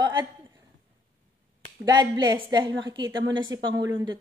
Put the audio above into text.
At God bless dahil makikita mo na si Pangulong Duterte.